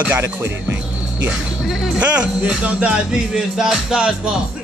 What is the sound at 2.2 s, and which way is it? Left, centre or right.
Music, centre.